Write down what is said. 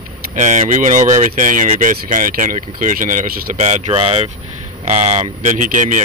And we went over everything, and we basically kind of came to the conclusion that it was just a bad drive. Then he gave me a